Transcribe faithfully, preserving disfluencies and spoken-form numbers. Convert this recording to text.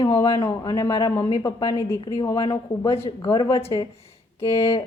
હોવાનો અને મારા મમ્મી પપ્પાની દીકરી હોવાનો ખૂબ જ ગર્વ છે કે.